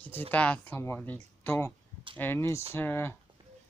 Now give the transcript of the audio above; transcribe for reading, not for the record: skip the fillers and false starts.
Kicsit elszomorító. Én is.